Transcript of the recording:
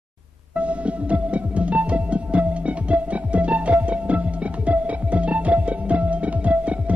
(no speech)